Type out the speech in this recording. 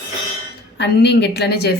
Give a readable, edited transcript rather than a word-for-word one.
అన్నీ ఇంక ఇట్లనే చేస్తాను.